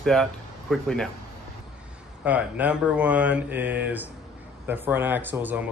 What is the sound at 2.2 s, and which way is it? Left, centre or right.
Speech, centre.